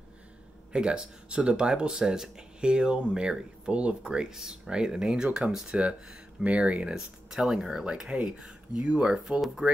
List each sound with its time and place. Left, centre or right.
0.7 s speech: centre